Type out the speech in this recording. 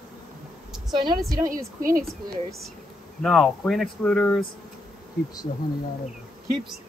So I noticed you don't use queen excluders. No, queen excluders keeps the honey out of it. Keeps.